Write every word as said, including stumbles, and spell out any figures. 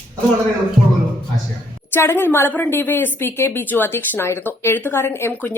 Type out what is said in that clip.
അത് വളരെ എളുപ്പമുള്ളൊരു ആശയമാണ്. ചടങ്ങിൽ മലപ്പുറം ഡിവൈഎസ്പി കെ ബിജു അധ്യക്ഷനായിരുന്നു. എഴുത്തുകാരൻ എം. കുഞ്ഞ.